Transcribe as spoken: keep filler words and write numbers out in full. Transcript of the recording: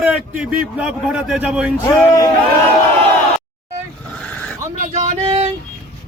একটি বিপ্লব ঘটাতে যাব ইনশাআল্লাহ। আমরা জানি।